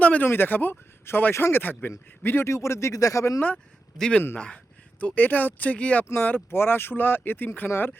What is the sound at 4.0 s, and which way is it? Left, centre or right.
Speech, centre.